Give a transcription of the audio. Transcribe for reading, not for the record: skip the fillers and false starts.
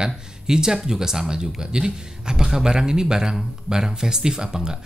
Hijab juga sama juga. Jadi apakah barang ini barang barang festif apa enggak?